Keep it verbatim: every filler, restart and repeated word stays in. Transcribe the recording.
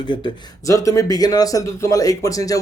घेतोय. जर तुम्ही बिगिनर असाल तर तुम्हाला एक पर्सेंटच्या.